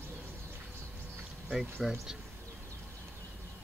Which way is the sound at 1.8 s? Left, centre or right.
Centre.